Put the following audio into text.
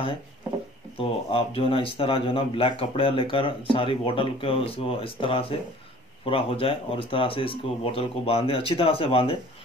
है। तो आप जो है ना इस तरह जो है ना ब्लैक कपड़े लेकर सारी बोतल को उसको इस तरह से पूरा हो जाए और इस तरह से इसको बोतल को बांधे, अच्छी तरह से बांधे।